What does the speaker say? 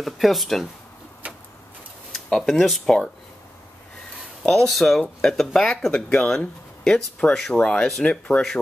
The piston up in this part. Also, at the back of the gun, it's pressurized, and it pressurized.